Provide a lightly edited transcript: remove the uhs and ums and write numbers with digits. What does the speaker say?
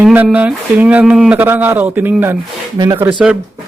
Tiningnan ng nakaraang araw, tiningnan, may naka-reserve.